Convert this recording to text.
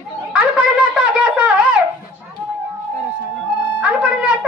अनपढ़ नेता जैसा है, अनपढ़ नेता।